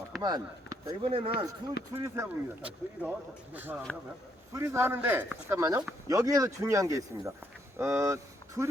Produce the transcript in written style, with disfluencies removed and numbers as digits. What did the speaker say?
그만. 자, 이번에는 둘이서 해봅니다. 자, 둘이서. 자, 저 한번 해봐요. 둘이서 하는데, 잠깐만요. 여기에서 중요한 게 있습니다.